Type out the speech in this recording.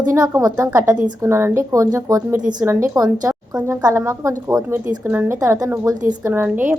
పుదీనా ఒక మొత్తం కట్ట తీసుకున్నానండి. కొంచెం కొత్తిమీర తీసుకున్నానండి. కొంచెం కొంచెం కలమాకు, కొంచెం కొత్తిమీర తీసుకున్నానండి. తర్వాత నువ్వులు తీసుకున్నానండి.